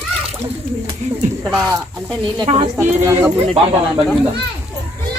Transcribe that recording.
ఇక్కడ అంటే నీళ్ళు ఎక్కడ వస్తాయి? గంగమ్మ ఉన్నట్టే కదా.